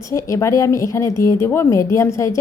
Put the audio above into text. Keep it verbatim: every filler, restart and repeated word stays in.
এবারে আমি এখানে দিয়ে দেব মিডিয়াম সাইজের।